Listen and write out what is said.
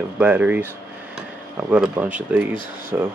Of batteries. I've got a bunch of these, so.